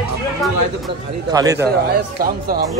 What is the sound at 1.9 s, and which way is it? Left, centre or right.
Speech, right.